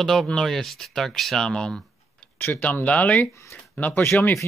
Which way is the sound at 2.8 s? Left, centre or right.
Left.